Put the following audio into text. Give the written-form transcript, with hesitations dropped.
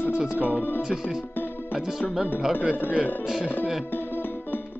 That's what it's called. I just remembered. How could I forget?